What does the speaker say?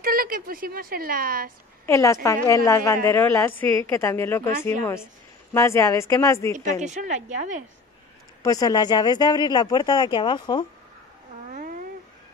Esto es lo que pusimos en las En las banderolas, sí, que también lo cosimos. Más llaves. Más llaves, ¿qué más dicen? ¿Y para qué son las llaves? Pues son las llaves de abrir la puerta de aquí abajo. Ah.